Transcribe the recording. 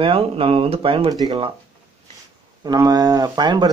நம்ம வந்து பயன்படுத்திக்கலாம். நம்ம.